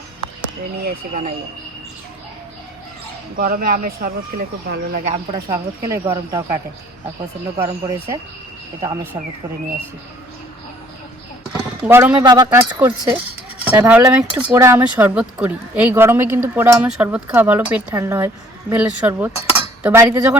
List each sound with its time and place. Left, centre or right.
0.8 s speech: right
3.3 s speech: right
5.3 s speech: centre
11.8 s speech: centre